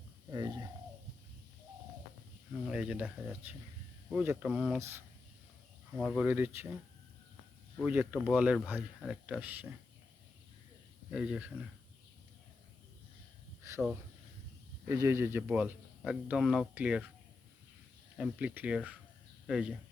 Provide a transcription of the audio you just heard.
এই যে, এই যে দেখা যাচ্ছে, ওই যে একটা মাছ হামা করে দিচ্ছে, ওই যে একটা বোয়ালের ভাই আরেকটা আসছে, এই যে এখানে। সো এই যে বোয়াল একদম নাও ক্লিয়ার, অ্যাম্পলি ক্লিয়ার। এই যে।